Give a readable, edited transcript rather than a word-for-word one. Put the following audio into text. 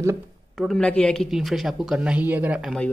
मतलब टोटल मिला के यह है कि क्लीन फ्रेश आपको करना ही है अगर आप MIUI।